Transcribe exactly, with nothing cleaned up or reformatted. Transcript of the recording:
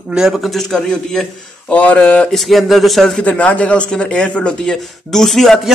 Layer पर consist कर रही होती है और इसके अंदर जो सेल्स के दरमियान जगह उसके अंदर एयर फिल्ड होती है। दूसरी आती है।